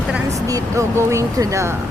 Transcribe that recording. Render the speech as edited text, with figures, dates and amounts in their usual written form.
Entrance dito going to the